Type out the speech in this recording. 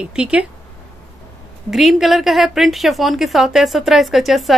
ठीक है, green colour का है, प्रिंट शिफॉन के साथ है, 17 इसका चेस्ट।